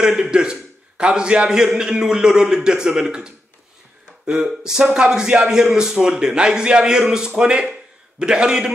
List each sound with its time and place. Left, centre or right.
0.0 s a man's voice: centre